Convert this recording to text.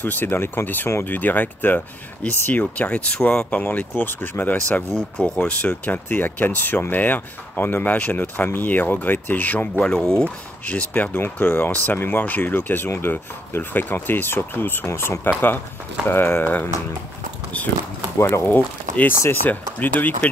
C'est dans les conditions du direct ici au Carré de Soie pendant les courses que je m'adresse à vous pour ce quintet à Cagnes-sur-Mer en hommage à notre ami et regretté Jean Boileau. J'espère donc en sa mémoire, j'ai eu l'occasion de le fréquenter et surtout son papa, ce Boileau. Et c'est Ludovic.